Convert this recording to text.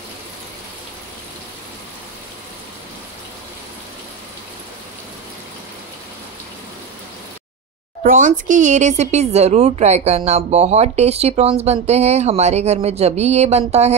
Prawns की ये recipe ज़रूर ट्राई करना, बहुत टेस्टी प्रॉन्स बनते हैं। हमारे घर में जब भी ये बनता है।